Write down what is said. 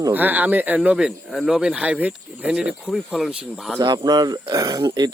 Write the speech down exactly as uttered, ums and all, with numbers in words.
হ্যাঁ, আমি আহ, নবীন নবীন হাইব্রিড ভেন্ডিটি খুবই ফলনশীল, ভালো। আচ্ছা, আপনার।